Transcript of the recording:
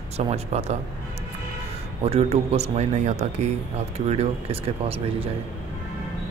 समझ पाता और यूट्यूब को समझ नहीं आता कि आपकी वीडियो किसके पास भेजी जाए।